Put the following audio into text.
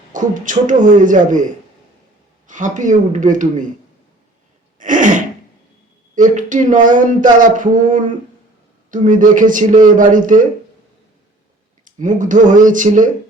খুব ছোট হয়ে যাবে, হাঁপিয়ে উঠবে তুমি। একটি নয়নতারা ফুল তুমি দেখেছিলে এ বাড়িতে, মুগ্ধ হয়েছিলে।